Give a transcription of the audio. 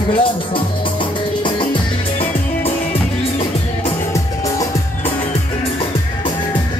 Teşekkürler.